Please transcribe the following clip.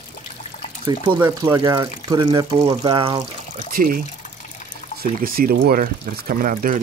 So you pull that plug out, put a nipple, a valve, a T, so you can see the water that is coming out dirty.